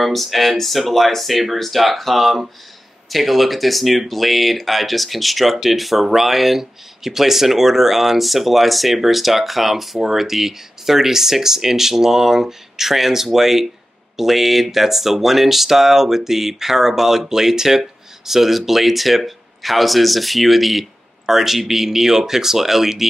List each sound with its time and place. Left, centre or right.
0.0 s speech: centre